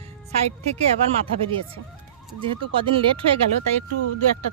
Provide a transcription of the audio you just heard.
Side থেকে আবার মাথা বেরিয়েছে। যেহেতু কদিন লেট হয়ে গেল তাই একটু দু একটা।